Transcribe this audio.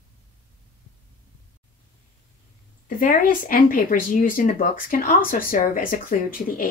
The various endpapers used in the books can also serve as a clue to the